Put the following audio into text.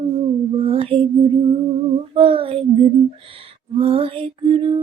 Waheguru Waheguru Waheguru.